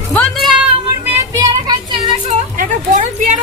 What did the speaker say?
বন্ধুরা, আমার মেয়ে পেয়ারা খাচ্ছে, দেখো একটা বড় পেয়ারা।